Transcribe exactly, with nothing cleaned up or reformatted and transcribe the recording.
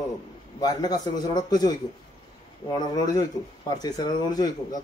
വരുന്ന കസ്റ്റമേഴ്സിനോടൊക്കെ ചോദിക്കും, ഓണറിനോട് ചോദിക്കും, പർച്ചേസറിനോട് ചോദിക്കും.